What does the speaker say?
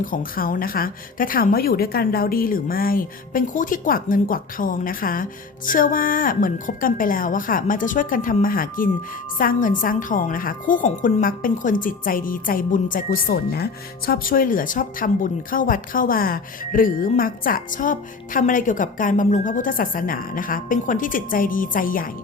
ของเขานะคะแต่ถามว่าอยู่ด้วยกันแล้วดีหรือไม่ เป็นคู่ที่กวักเงินกวักทองนะคะ เชื่อว่าเหมือนคบกันไปแล้วอะค่ะ มันจะช่วยกันทำมาหากินสร้างเงินสร้างทองนะคะ คู่ของคุณมักเป็นคนจิตใจดีใจบุญใจกุศลนะ ชอบช่วยเหลือชอบทำบุญเข้าวัดเข้าวา หรือมักจะชอบทำอะไรเกี่ยวกับการบำรุงพระพุทธศาสนานะคะ เป็นคนที่จิตใจดีใจใหญ่